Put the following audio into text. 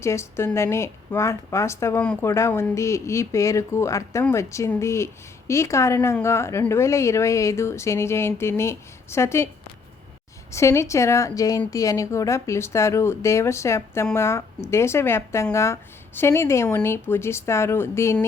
చేస్తుందనే వాస్తవం కూడా ఉంది. ఈ పేరుకు అర్థం వచ్చింది. ఈ కారణంగా 2025 శని జయంతిని శనిచర జయంతి అని కూడా పిలుస్తారు. దేశవ్యాప్తంగా శనిదేవుని పూజిస్తారు. దీన్ని.